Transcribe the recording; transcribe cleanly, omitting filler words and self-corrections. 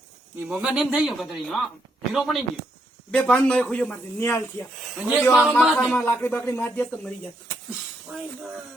ની મોંઘા નેમ થઈ ગયો કતરી, હા, હીરો પડી ગયો. બે ભાન નો એક હુયો મારતી નિહાલ થયા. અને એક મારો માથે. માથામાં લાકડી બાકડી મારી દે તો મરી ગયા.